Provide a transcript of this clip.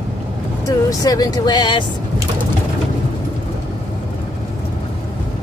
270 West.